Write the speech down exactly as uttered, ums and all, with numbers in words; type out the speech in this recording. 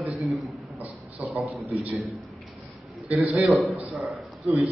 Нэг бас гомдол мэдүүлж байна. Тэгэхээр сая бас зөв.